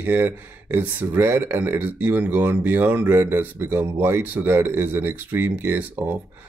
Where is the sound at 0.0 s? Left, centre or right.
Right.